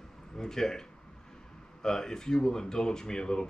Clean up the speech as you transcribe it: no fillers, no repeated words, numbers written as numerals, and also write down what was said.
Okay. If you will indulge me a little